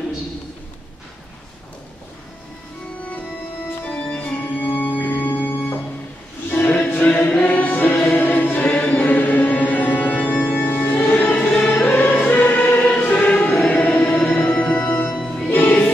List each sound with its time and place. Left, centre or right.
3.9 s organ: centre
4.6 s organ: left
6.5 s music: left
7.2 s choir: left
11.8 s music: left
15.2 s music: centre
15.5 s music: left